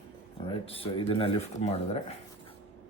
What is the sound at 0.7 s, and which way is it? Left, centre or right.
Speech, left.